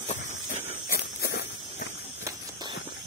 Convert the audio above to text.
(no speech)